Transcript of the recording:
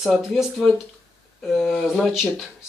Соответствует, значит,